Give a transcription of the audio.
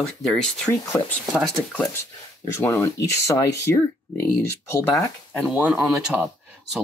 There is three clips, plastic clips. There's one on each side here, then you just pull back, and one on the top. So